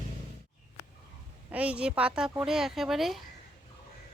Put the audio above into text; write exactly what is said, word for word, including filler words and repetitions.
এই যে পাতা পড়ে একেবারে।